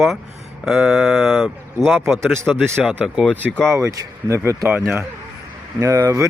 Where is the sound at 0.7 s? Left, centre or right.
Centre.